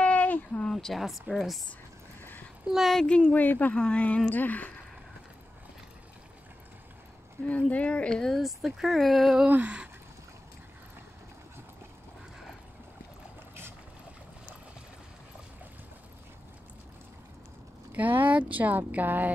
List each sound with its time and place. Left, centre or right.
0.0 s a sound: centre
0.7 s speech: centre
2.7 s speech: centre
7.4 s speech: centre
9.5 s speech: centre
17.9 s speech: right